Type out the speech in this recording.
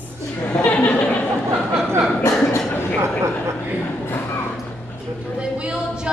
Well, then we'll